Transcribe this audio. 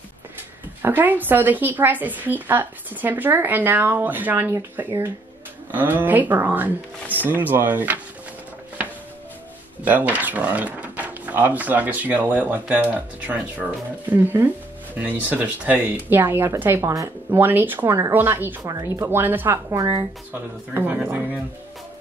Okay, so the heat press is heat up to temperature, and now, John, you have to put your paper on. Seems like that looks right. Obviously, I guess you gotta lay it like that to transfer, right? Mm-hmm. And then you said there's tape. Yeah, you gotta put tape on it. One in each corner. Well, not each corner. You put one in the top corner. So I do the three finger thing again?